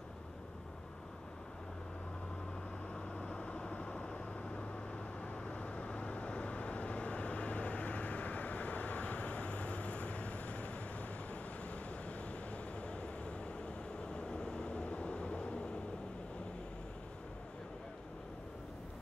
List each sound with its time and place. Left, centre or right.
2.9 s vehicle: centre